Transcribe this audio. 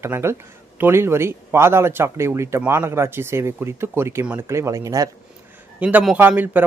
கட்டணங்கள், தொழில் வரி, பாதாள சாக்கடை உள்ளிட்ட மாநகராட்சி சேவை குறித்து கோரிக்கை மனுக்களை வழங்கினர். இந்த முகாமில் பிற